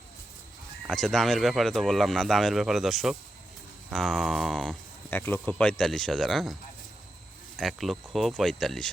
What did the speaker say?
আচ্ছা, দামের ব্যাপারে তো বললাম না। দামের ব্যাপারে দর্শক 1,45,000। হ্যাঁ, 1,45,000।